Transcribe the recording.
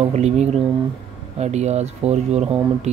Of living room ideas for your home.